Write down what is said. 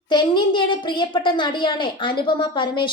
തെന്നിന്ത്യയുടെ പ്രിയപ്പെട്ട നടിയാണ് അനുപമ.